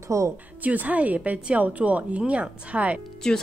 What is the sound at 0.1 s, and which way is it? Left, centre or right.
Speech, right.